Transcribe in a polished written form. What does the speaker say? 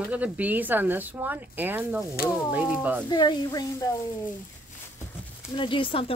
Look at the bees on this one and the little ladybug. Very rainbowy. I'm going to do something.